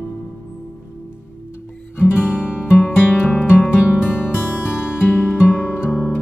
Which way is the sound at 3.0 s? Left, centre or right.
Left.